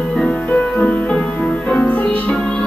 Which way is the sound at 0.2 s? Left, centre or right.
Centre.